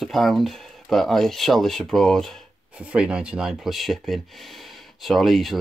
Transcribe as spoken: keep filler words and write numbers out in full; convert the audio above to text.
A pound, but I sell this abroad for three ninety-nine plus shipping, so I'll easily